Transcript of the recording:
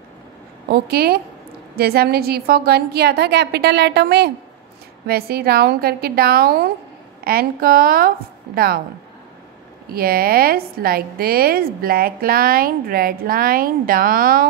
Okay, जैसे हमने जी for gun किया था कैपिटल लेटर में, वैसे ही राउंड करके down and curve down. Yes, like this, black line, red line, down.